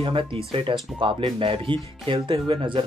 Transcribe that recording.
हमें तीसरे टेस्ट मुकाबले में भी खेलते हुए नजर।